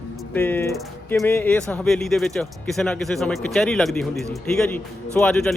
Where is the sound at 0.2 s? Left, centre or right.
Centre.